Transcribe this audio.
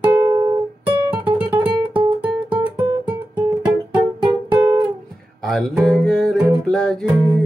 Alegre playita.